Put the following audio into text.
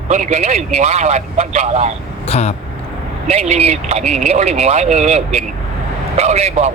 เพิ่นก็เลยหัวว่ามันจ่ออะไร ครับ ในนิมิตฝันเราเลยหัวเออขึ้น เราเลยบอก